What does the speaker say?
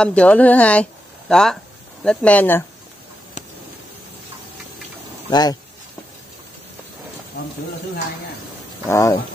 Chữa thứ hai. Đó, Lechman nè. Đây. Chữa thứ hai nha. Rồi.